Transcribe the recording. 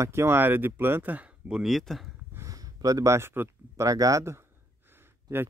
Aqui é uma área de planta bonita, lá de baixo para gado. E aqui.